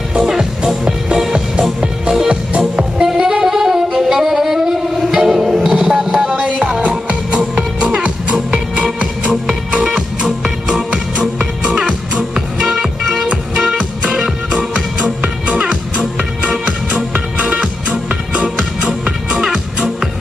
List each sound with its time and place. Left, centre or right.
0.2 s music: centre
3.1 s saxophone: centre
6.0 s music: centre
9.2 s music: centre
12.4 s music: right
14.1 s music: centre
15.2 s music: right; by 20.1 s centre